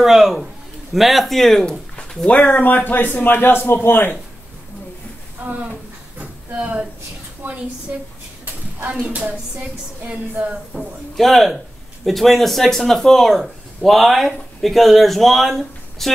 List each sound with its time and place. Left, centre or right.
0.0 s a man's voice: centre
2.2 s a man's voice: left
6.1 s a sound: right
7.4 s a woman's voice: right
9.0 s speech: right
11.1 s speech: centre